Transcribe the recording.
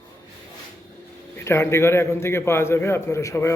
এটা হান্ডিঘরে এখন থেকে পাওয়া যাবে। আপনারা সবাই।